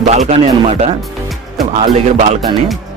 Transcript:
Balcony అనమాట, hall దగ్గర balcony.